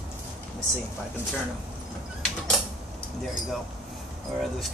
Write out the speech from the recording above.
Let me see if I can turn them. There you go. Where are those?